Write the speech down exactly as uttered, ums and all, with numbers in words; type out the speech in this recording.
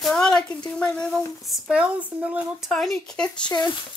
God, I can do my little spells in the little tiny kitchen.